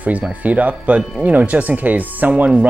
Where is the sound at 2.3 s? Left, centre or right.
Right.